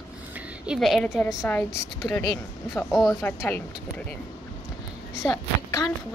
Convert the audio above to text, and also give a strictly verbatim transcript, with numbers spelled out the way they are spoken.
If the editor decides to put it in, if I, or if I tell him to put it in. So I kind of